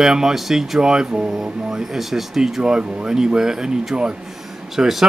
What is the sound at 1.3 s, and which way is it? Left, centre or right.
Speech, centre.